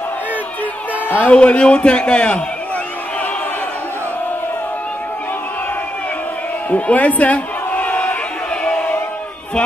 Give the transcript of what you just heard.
I hold you take there. What you say?